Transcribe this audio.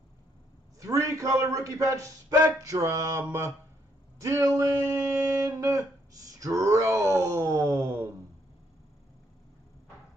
Three-color rookie patch Spectrum, Dylan Strome.